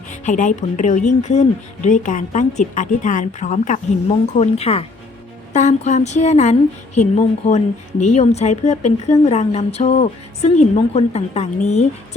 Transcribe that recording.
ให้ได้ผลเร็วยิ่งขึ้น ด้วยการตั้งจิตอธิษฐานพร้อมกับหินมงคลค่ะ ตามความเชื่อนั้น หินมงคลนิยมใช้เพื่อเป็นเครื่องรางนำโชค ซึ่งหินมงคลต่างๆ นี้